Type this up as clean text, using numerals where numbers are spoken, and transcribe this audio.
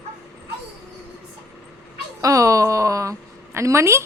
ओ, आणि मनी?